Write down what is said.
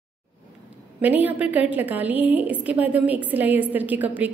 मैंने यहाँ पर कट लगा लिए हैं। इसके बाद हम एक सिलाई अस्तर के कपड़े